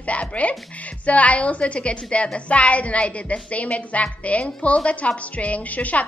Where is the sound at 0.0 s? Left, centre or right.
Left.